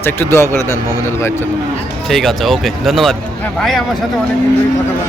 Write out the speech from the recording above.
একটু দোয়া করে দেন মমিনুল ভাইয়ের জন্য। ঠিক আছে, ওকে, ধন্যবাদ। হ্যাঁ ভাই, আমার সাথে অনেকদিন ধরে কথা বলে।